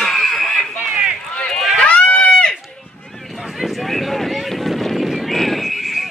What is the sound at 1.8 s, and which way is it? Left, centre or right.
Run, left.